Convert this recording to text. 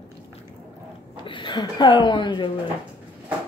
I don't want to do it.